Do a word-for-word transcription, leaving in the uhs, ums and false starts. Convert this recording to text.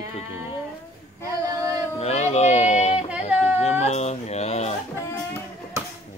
Cooking. Hello. Hello. Hello. Gemma, yeah.